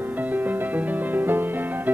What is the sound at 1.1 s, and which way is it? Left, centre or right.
Music, right.